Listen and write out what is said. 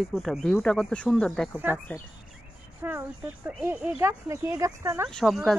ভিউটা কত সুন্দর দেখো গাছের। হ্যাঁ, ওইটা তো এই গাছ নাকি এই গাছটা না? সব গাছ।